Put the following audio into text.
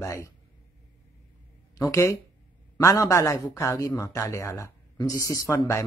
Bay. Ok? M al anba live ou kareman talè a la. M di sispann bay.